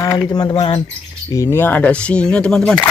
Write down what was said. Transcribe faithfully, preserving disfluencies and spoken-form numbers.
Teman-teman. Ini ada singa teman-teman.